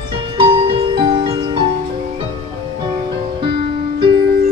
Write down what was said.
(no speech)